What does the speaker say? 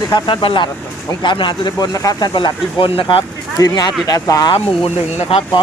ครับท่านปลัดองค์การบริหารส่วนตำบลนะครับ ท่านปลัดอีพลนะครับ ทีมงานจิตอาสาหมู่1นะครับพร้อม